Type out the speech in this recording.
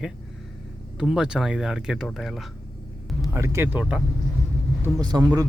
ತುಂಬ ಚೆನ್ನಾಗಿದೆ ಅಡಿಕೆ ತೋಟ ಎಲ್ಲ. ಅಡಿಕೆ ತೋಟ ತುಂಬ ಸಮೃದ್ಧ.